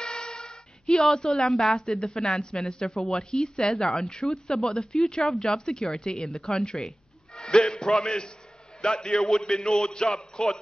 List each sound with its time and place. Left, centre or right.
0.0 s a sound: centre
1.1 s a woman's voice: centre
1.9 s a woman's voice: centre
7.3 s music: centre
8.0 s a woman's voice: left